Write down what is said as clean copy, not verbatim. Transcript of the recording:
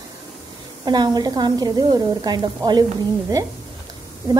இப்போ நான் உங்கள்கிட்ட காமிக்கிறது ஒரு kind of olive green. இது.